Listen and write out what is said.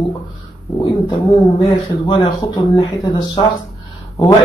وانت مو ماخذ ولا خطوة من ناحية هذا الشخص.